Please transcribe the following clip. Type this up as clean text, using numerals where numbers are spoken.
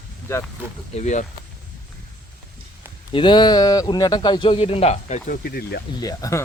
Jack fruit AVR. ഇത് ഉണ്ണിയേട്ടൻ കഴിച്ചു നോക്കിയിട്ടുണ്ടോ? കഴിച്ചു നോക്കിയിട്ടില്ല. ഇല്ല.